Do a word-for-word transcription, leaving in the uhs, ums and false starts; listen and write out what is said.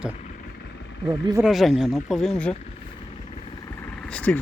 Robi wrażenie. No powiem, że z tych